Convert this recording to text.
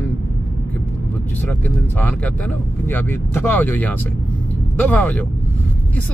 जिस तरह के इंसान कहता है ना पंजाबी, दफा हो जाओ यहाँ से, दफा हो जाओ। इस।